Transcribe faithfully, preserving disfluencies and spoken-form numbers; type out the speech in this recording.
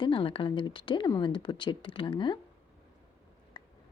நல்லா கலந்து விட்டுட்டு நம்ம வந்து பொரிச்சு எடுத்துக்கலாங்க.